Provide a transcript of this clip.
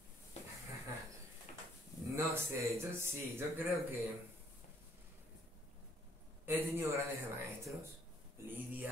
No sé, yo sí, yo creo que he tenido grandes maestros. Lidia.